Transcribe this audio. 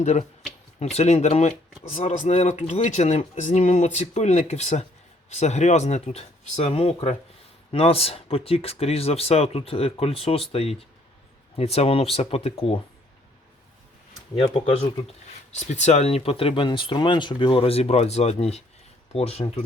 Ну, циліндр ми зараз, мабуть, тут витягнемо, знімемо ці пильники, все грязне тут, все мокре. У нас потік, скоріш за все, тут кольцо стоїть. І це воно все потекло. Я покажу, тут спеціальний потрібен інструмент, щоб його розібрати, задній поршень. Тут.